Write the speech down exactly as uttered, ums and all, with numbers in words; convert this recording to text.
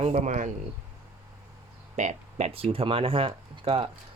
ประมาณ แปด แปดคิวธรรมะนะฮะ ก็